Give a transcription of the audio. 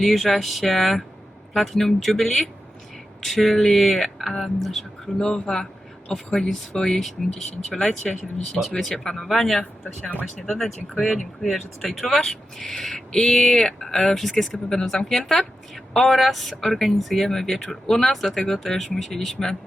Zbliża się Platinum Jubilee, czyli nasza królowa obchodzi swoje 70-lecie, 70-lecie panowania. To chciałam właśnie dodać. Dziękuję, dziękuję, że tutaj czuwasz. I wszystkie sklepy będą zamknięte oraz organizujemy wieczór u nas, dlatego też musieliśmy